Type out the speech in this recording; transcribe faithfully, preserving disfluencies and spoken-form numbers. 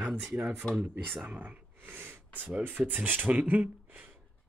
Haben sich innerhalb von, ich sag mal, zwölf, vierzehn Stunden.